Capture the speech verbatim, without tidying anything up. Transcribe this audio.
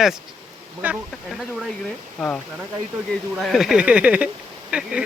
നമുക്കപ്പോ എണ്ണ ചൂടായിക്കണ്. ആ. വേണേ കൈയിട്ട് നോക്കിയാ ചൂടായ.